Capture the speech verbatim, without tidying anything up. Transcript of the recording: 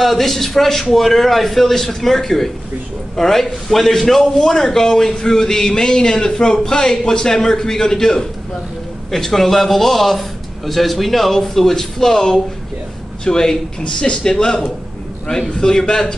Uh, this is fresh water. I fill this with mercury. All right? When there's no water going through the main and the throat pipe, what's that mercury going to do? It's going to level off, because as we know, fluids flow Yeah. to a consistent level, right? You fill your bathtub.